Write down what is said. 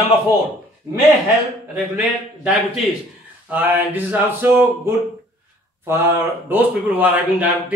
Number 4, may help regulate diabetes, and this is also good for those people who are having diabetes.